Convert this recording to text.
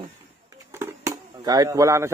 Kahit wala na.